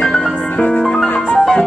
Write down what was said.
(no speech)